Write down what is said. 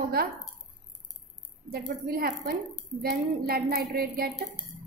होगा, that what will happen when lead nitrate get